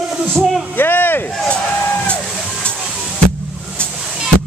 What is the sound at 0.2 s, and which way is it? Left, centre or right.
Speech, right.